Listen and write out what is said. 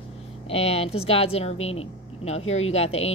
And because God's intervening. You know, here you got the